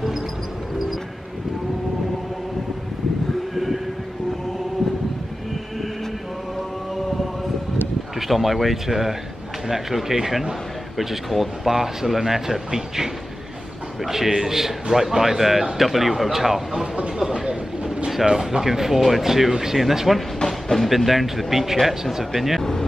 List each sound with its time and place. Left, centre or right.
3.5 s train: centre
8.2 s a man's voice: centre
17.2 s train: right
18.2 s a man's voice: right
19.5 s a man's voice: centre
20.6 s music: centre
20.9 s a man's voice: centre
22.6 s a sound: centre